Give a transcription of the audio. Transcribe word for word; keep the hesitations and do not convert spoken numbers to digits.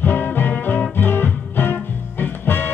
(no speech)